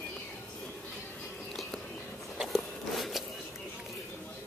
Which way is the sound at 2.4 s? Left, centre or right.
Centre.